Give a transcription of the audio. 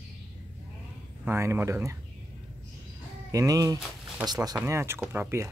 Nah, ini modelnya. Ini las-lasannya cukup rapi ya.